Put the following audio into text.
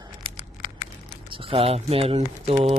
Saka meron to.